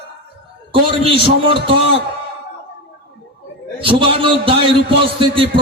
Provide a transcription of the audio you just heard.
কর্মী সমর্থক শুভানুধ্যায়ীর উপস্থিতি।